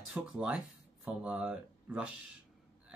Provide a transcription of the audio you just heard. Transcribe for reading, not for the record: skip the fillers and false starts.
Took life from a rush.